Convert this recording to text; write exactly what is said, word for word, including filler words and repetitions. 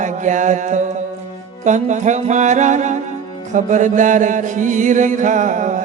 ગયા તો કંથ મારા ખબરદાર ખીર ખાવા.